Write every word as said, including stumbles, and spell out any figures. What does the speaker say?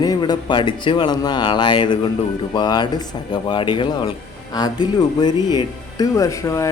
ഇവിടെ പഠിച്ച് വളർന്ന ആളായതുകൊണ്ട് ഒരുപാട് സഹപാഠികൾ അവൾ. അതിലുപരി എട്ട് വർഷമായിട്ട്.